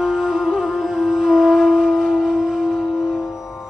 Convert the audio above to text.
(no speech)